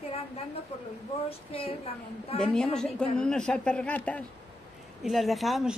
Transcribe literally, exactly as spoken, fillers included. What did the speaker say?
Era andando por los bosques, la montaña. Veníamos con unas alpargatas y las dejábamos.